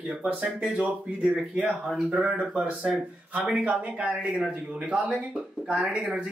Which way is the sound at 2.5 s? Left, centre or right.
Right.